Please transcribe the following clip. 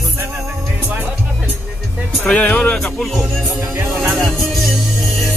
Estrella de Oro de Acapulco. No ha cambiado nada.